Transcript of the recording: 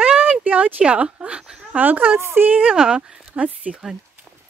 吊桥，好高兴啊，好喜欢。